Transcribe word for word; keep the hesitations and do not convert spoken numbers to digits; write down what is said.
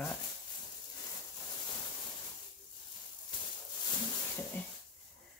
Okay.